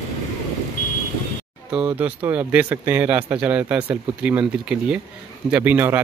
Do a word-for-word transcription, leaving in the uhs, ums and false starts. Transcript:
तो दोस्तों आप देख सकते हैं रास्ता चला जाता है शैलपुत्री मंदिर के लिए। अभी नवरात्रि।